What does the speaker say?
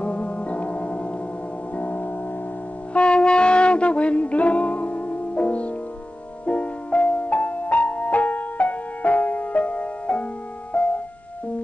How wild the wind blows.